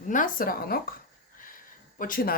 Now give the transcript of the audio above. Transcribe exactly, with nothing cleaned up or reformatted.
У нас ранок починається.